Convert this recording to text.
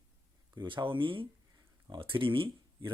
그리고 샤오미, 드리미.